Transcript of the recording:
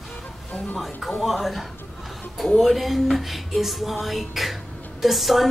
Oh my God. Gordon is like the sun.